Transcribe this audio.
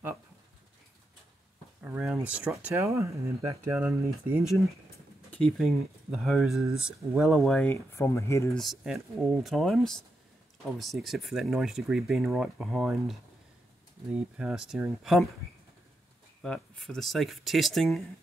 Up around the strut tower and then back down underneath the engine, keeping the hoses well away from the headers at all times, obviously except for that 90-degree bend right behind the power steering pump. But for the sake of testing,